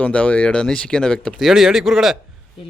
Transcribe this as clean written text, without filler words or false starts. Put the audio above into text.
ಒಂದು ಎರಡು ಅನಿಸಿಕೆಯನ್ನು ವ್ಯಕ್ತಪಡಿಸಿ. ಹೇಳಿ ಹೇಳಿ ಗುರುಗಳೇ.